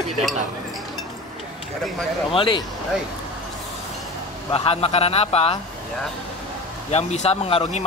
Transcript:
Om Moldi, bahan makanan apa yang bisa mengarungi